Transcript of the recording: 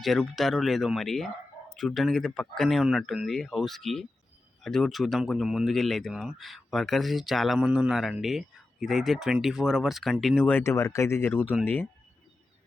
జరుపుతారో లేదో మరి. చూడ్డానికి అయితే పక్కనే ఉన్నట్టుంది హౌస్ కి. అది కూడా చూద్దాం కొంచెం ముందుకెళ్ళి అయితే మనం. వర్కర్స్ చాలా మంది ఉన్నారండి. ఇదైతే 24 అవర్స్ కంటిన్యూగా అయితే వర్క్ అయితే జరుగుతుంది.